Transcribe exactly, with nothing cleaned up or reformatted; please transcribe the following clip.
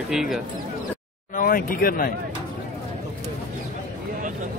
ठीक है। ना की करना है?